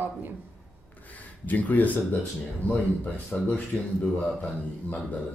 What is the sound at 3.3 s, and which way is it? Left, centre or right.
Speech, left.